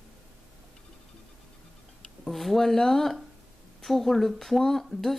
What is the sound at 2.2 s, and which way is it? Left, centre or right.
Speech, centre.